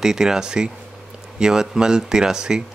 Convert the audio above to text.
83, Yavatmal 83।